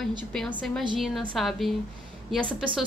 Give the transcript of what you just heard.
A gente pensa, imagina, sabe? E essa pessoa.